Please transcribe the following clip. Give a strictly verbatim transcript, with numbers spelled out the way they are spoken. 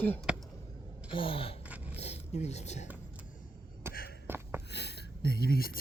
아, 이백이십칠. 네, 이백이십칠.